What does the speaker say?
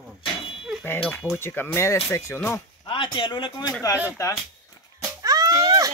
Pero puchica, me decepcionó. Ah, tía Lula con Estuardo está.